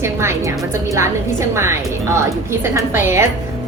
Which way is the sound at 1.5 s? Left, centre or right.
Centre.